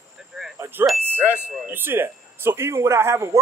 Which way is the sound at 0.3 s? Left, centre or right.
Centre.